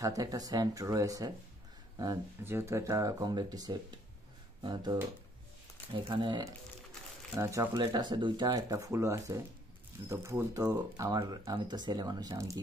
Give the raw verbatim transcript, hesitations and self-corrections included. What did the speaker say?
সাথে একটা সেন্ট রয়েছে, যেহেতু এটা কম্বো একটি সেট। তো এখানে চকলেট আছে দুইটা, একটা ফুলও আছে। তো ফুল তো আমার, আমি তো ছেলে মানুষ, আমি কি।